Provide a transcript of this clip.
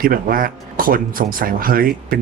ที่แบบว่าคนสงสัยว่าเฮ้ยเป็น